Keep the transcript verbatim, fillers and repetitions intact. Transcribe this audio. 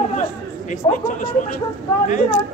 Esnek çalışmanın en